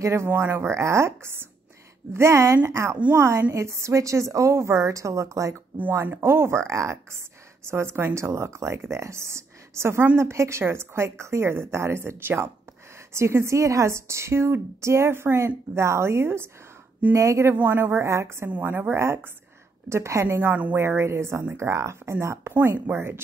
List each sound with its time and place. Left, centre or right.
0.0 s speech: right
5.8 s speech: right
17.6 s a woman's voice: right